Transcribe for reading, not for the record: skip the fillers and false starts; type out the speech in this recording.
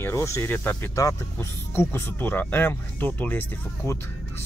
Roșie, retapetată, cu cusutura M, totul este făcut.